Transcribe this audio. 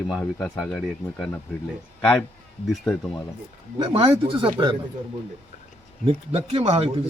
महाविकास आघाडी एकमेकांना भिडले, काय दिसतंय तुम्हाला? नाही, महायुतीची सत्ता आहे ना. नक्की महायुतीची.